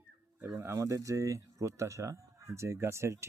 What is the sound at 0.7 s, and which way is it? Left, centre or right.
Speech, right.